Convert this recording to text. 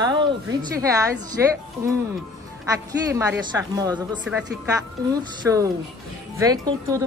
R$ 20 G1. Aqui, Maria Charmosa, você vai ficar um show. Vem com tudo.